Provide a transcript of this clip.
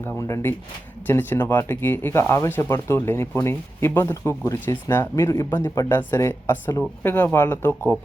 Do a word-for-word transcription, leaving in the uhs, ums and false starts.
ఉండండి. చిన్న చిన్న వాటికి ఇక ఆవేశపడుతూ లేనిపోని ఇబ్బందులకు గురి చేసినా, మీరు ఇబ్బంది పడ్డా సరే అస్సలు ఇక వాళ్ళతో కోపం.